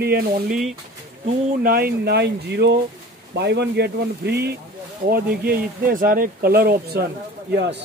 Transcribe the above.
And only 2990, buy one get one free. और देखिए इतने सारे colour option, yes.